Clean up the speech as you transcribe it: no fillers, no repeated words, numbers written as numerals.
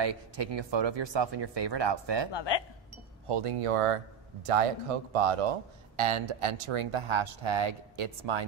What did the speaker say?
Taking a photo of yourself in your favorite outfit. Love it. Holding your Diet Coke bottle and entering the hashtag #It'sMy.